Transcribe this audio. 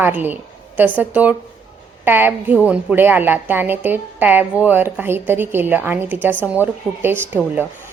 मारली. तसं तो टॅब घेऊन पुढे आला. त्याने त्या टॅबवर काहीतरी केलं आणि तिच्यासमोर फुटेज ठेवलं.